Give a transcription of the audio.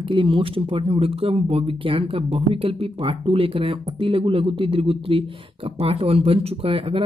के लिए most important video का विज्ञान का बहुविकल्पी पार्ट 2 लेकर आए। अति लघु लघुत्तरी दीर्घोत्तरी का पार्ट 1 बन चुका है। अगर।